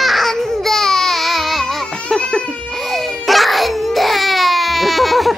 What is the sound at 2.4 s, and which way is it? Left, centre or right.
Laughter, left.